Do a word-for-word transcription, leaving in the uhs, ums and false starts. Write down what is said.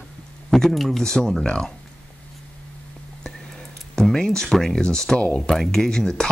We can remove the cylinder now. The mainspring is installed by engaging the top.